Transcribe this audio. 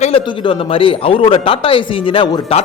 கையில தூக்கிட்டு வந்த மாதிரி அவரோட டாடா ஏஸ் இன்ஜினை ஒரு டாடா